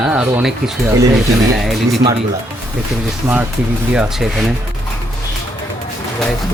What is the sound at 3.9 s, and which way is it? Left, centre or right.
Speech, centre.